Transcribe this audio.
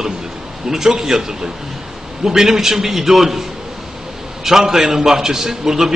Dedi. Bunu çok iyi hatırlayın. Bu benim için bir idoldür. Çankaya'nın bahçesi burada bir